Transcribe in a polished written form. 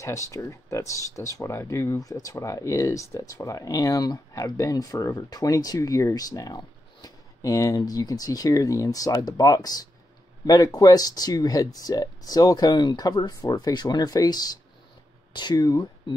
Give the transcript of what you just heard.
Tester. That's what I do. That's what I is. That's what I am. Have been for over 22 years now. And you can see here the inside the box. MetaQuest 2 headset. Silicone cover for facial interface. 2